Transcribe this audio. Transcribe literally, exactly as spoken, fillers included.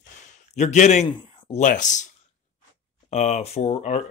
You're getting less uh, for, or,